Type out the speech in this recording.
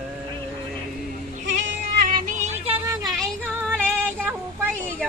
嘿呀，你这个爱我嘞，又贵又。